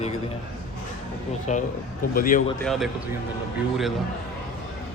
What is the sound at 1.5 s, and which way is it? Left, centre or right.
Speech, left.